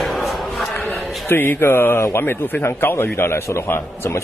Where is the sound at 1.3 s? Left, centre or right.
Left.